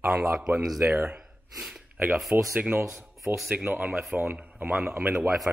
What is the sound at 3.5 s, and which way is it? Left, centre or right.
Speech, right.